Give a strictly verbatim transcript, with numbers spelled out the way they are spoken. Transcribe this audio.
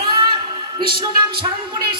কৃষ্ণ নাম স্মরণ করে।